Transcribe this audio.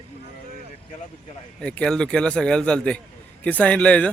एक्क्याला दुक्याला आहे. एक्याला दुक्याला सगळ्याला चालते. किती सांगितलं याचं?